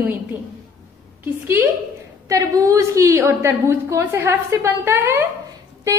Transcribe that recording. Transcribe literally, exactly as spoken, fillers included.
हुई थी। किसकी? तरबूज की। और तरबूज कौन से हर्फ से बनता है?